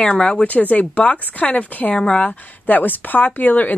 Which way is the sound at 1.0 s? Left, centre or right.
Left.